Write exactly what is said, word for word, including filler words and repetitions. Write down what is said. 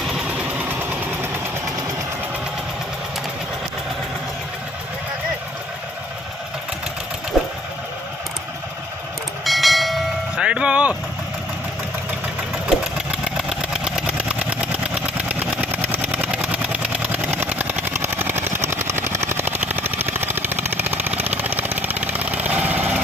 Side में हो।